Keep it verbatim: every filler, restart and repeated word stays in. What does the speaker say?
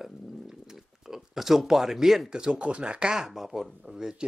ក្រសួងព័ត៌មានក្រសួងឃោសនាការបងប្អូនវាជា។